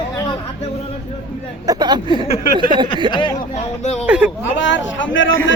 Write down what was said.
আবার সামনে রমজান।